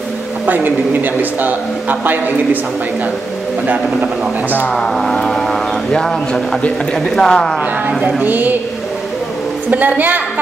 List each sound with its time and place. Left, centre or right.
0.5 s a woman's voice: right
3.6 s a woman's voice: right
4.6 s speech: centre
8.2 s a woman's voice: right
9.7 s a woman's voice: right